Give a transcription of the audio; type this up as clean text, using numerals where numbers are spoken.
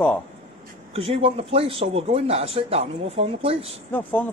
For? Because you want the police, so we'll go in there, sit down and we'll phone the police. No, phone the